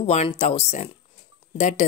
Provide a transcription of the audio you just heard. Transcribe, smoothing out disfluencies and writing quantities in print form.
1000. That